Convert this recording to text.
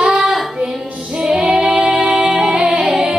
I've been shamed.